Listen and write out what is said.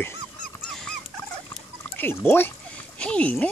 Hey, boy. Hey, man.